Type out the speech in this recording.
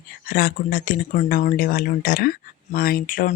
రాకుండా తినకుండా ఉండే వాళ్ళు ఉంటారా? మా ఇంట్లో.